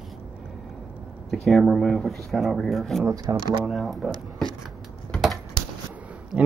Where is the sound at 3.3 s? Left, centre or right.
Right.